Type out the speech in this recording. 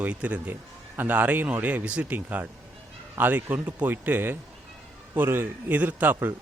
வைத்திருந்தேன். அந்த அறையினுடைய visiting card அதை கொண்டு போயிட்டு ஒரு எதிர்த்தாப்பில்.